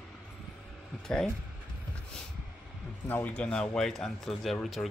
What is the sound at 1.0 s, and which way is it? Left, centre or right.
Speech, centre.